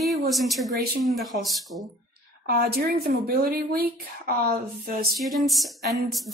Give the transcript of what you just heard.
Was integration in the host school. During the Mobility Week, the students and